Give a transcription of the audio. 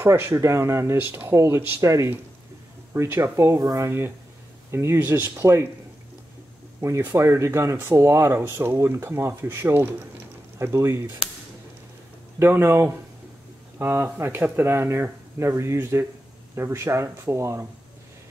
Pressure down on this to hold it steady, reach up over on you, and use this plate when you fired the gun in full auto so it wouldn't come off your shoulder, I believe. Don't know. I kept it on there, never used it, never shot it in full auto.